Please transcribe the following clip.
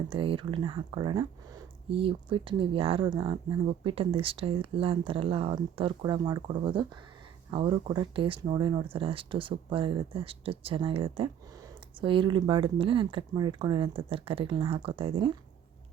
ಈರುಳ್ಳಿನ ಹಾಕ್ಕೊಳ್ಳೋಣ. ಈ ಉಪ್ಪಿಟ್ಟು ನೀವು ಯಾರು ನನಗೆ ಉಪ್ಪಿಟ್ಟಂದ್ರೆ ಇಷ್ಟ ಇಲ್ಲ ಅಂತಾರಲ್ಲ, ಅಂಥವ್ರು ಕೂಡ ಮಾಡಿಕೊಡ್ಬೋದು. ಅವರು ಕೂಡ ಟೇಸ್ಟ್ ನೋಡೇ ನೋಡ್ತಾರೆ, ಅಷ್ಟು ಸೂಪರಾಗಿರುತ್ತೆ, ಅಷ್ಟು ಚೆನ್ನಾಗಿರುತ್ತೆ. ಸೊ ಈರುಳ್ಳಿ ಬಾಡಿದ್ಮೇಲೆ ನಾನು ಕಟ್ ಮಾಡಿ ಇಟ್ಕೊಂಡಿರೋಂಥ ತರಕಾರಿಗಳನ್ನ ಹಾಕೋತಾ ಇದ್ದೀನಿ.